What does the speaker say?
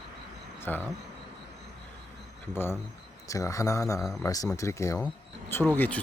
자, 한번 제가 하나하나 말씀을 드릴게요. 초록이.